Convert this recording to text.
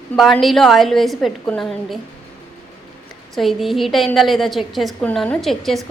బాండీలో ఆయిల్ వేసి పెట్టుకున్నానండి. సో ఇది హీట్ అయిందా లేదా చెక్ చేసుకున్నాను.